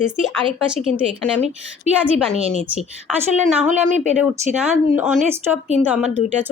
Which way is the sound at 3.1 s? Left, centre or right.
Centre.